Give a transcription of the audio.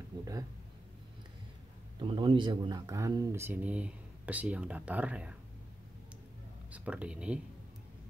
Mudah. Teman-teman bisa gunakan di sini besi yang datar ya, seperti ini.